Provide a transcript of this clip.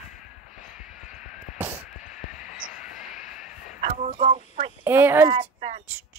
I will go fight And bad bandits.